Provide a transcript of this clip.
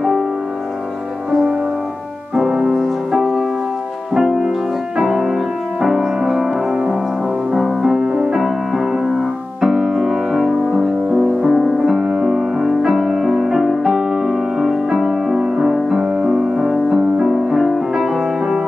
(no speech)